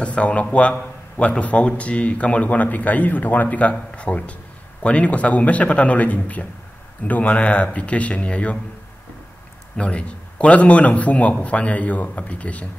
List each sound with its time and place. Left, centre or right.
0.0 s speech: left
9.8 s speech: centre